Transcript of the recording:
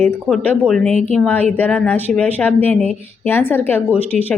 खोटं बोलणे किंवा इतरांना शिव्याशाप देणे यांसारख्या गोष्टी.